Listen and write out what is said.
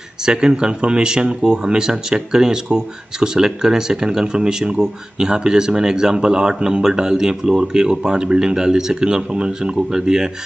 Second confirmation को हमेशा check करें, इसको सेलेक्ट करें सेकंड कंफर्मेशन को। यहाँ पे जैसे मैंने एग्जांपल 8 नंबर डाल दिए फ्लोर के और 5 बिल्डिंग डाल दी, सेकंड कंफर्मेशन को कर दिया है।